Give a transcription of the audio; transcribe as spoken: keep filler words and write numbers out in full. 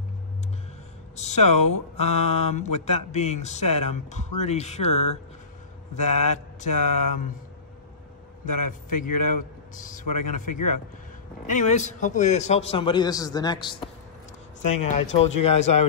So, um, with that being said, I'm pretty sure that, um, that I've figured out what I'm gonna figure out. Anyways, hopefully this helps somebody. This is the next thing I told you guys I would.